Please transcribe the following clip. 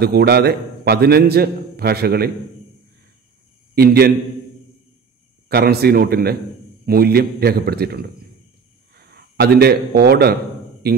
അതുകൂടാതെ 15 ഭാഷകളിൽ Indian currency നോട്ടിന്റെ മൂല്യം രേഖപ്പെടുത്തിയിട്ടുണ്ട്. അതിന്റെ ഓർഡർ.